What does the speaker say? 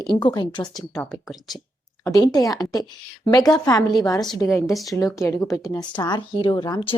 ఇంకొక interesting topic గురించి. అదేంటయ్యా అంటే, మెగా ఫ్యామిలీ వారసుడిగా ఇండస్ట్రీలోకి అడుగుపెట్టిన స్టార్ హీరో రామ్.